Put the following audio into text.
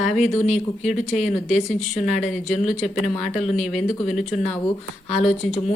దావీదు నీకు కీడు చేయనుద్దేశించుచున్నాడని జనులు చెప్పిన మాటలు నీవెందుకు వినుచున్నావు? ఆలోచించుము.